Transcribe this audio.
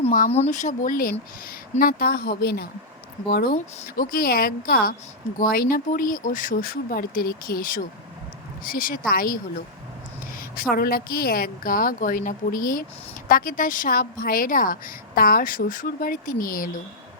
মা মনসা বললেন, না, তা হবে না, বরং ওকে এক গা গয়না পরিয়ে ওর শ্বশুর বাড়িতে রেখে এসো। শেষে তাই হলো। সরলাকে এক গা গয়না পরিয়ে তাকে তার সাপ ভাইয়েরা তার শ্বশুর বাড়িতে নিয়ে এলো।